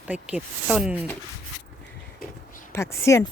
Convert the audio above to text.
ไปเก็บต้น ผักเสี้ยน